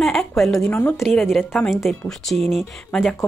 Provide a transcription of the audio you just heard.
È quello di non nutrire direttamente i pulcini, ma di